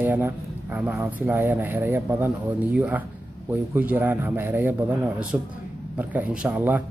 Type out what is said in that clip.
Ama aan filayana ereyo badan oo new ah way ku jiraan ama ereyo badan oo cusub. Marka insha Allah.